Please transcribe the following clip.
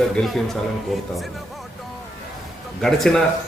గెలిపించాలని కోరుతా ఉన్నాను. గడిచిన